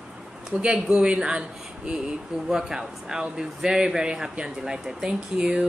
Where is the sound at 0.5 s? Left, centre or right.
Right.